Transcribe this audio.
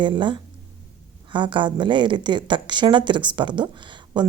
ಎಲ್ಲ ಹಾಕಾದಮೇಲೆ ಈ ರೀತಿ ತಕ್ಷಣ ತಿರುಗಿಸ್ಬಾರ್ದು. ಒಂದು.